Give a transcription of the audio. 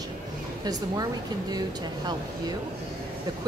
Because the more we can do to help you, the